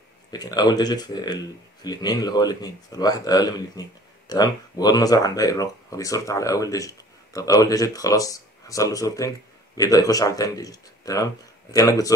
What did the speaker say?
لكن أول digit في الاثنين اللي هو الاثنين، فالواحد أقل من الاثنين، تمام؟ بغض النظر عن باقي الرقم، هو بي sort على أول digit. طب أول digit خلاص حصل له sorting، بيبدأ يخش على تاني digit، تمام؟ كأنك بت sort.